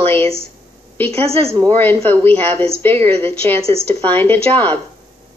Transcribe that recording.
Because as more info we have, as bigger the chances to find a job.